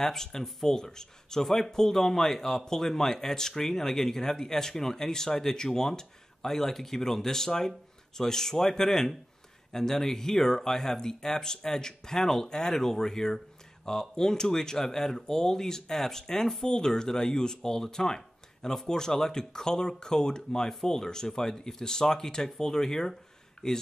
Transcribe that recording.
Apps and folders. So if I pull down my pull in my edge screen, and again, you can have the edge screen on any side that you want. I like to keep it on this side. So I swipe it in, and then here I have the AppsEdge panel added over here, onto which I've added all these apps and folders that I use all the time. And of course, I like to color code my folders. So if the Sakitech folder here is